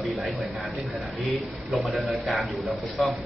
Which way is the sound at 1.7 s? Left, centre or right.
Centre.